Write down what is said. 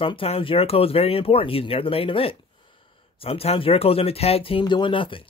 Sometimes Jericho is very important. He's near the main event. Sometimes Jericho's in a tag team doing nothing.